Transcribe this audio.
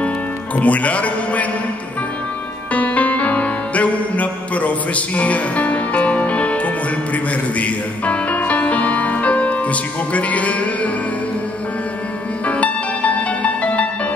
Como el argumento de una profecía, como el primer día, te sigo queriendo.